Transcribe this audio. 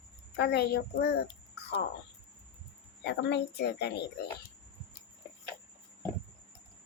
ก็เลยยกเลิกของ แล้วก็ไม่ได้เจอกันอีกเลย